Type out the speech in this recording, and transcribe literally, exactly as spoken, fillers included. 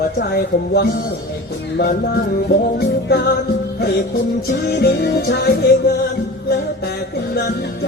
ใจผมว่างให้คุณมานั่งบงการ ให้คุณชี้นิ้วใช้งาน แล้วแต่คุณนั้นจะ